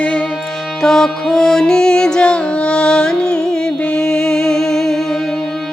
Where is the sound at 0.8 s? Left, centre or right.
Centre.